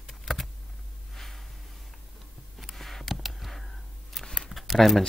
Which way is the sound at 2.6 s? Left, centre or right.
Centre.